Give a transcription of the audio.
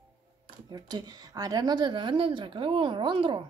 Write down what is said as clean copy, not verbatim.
Ir tai Arena Rondro.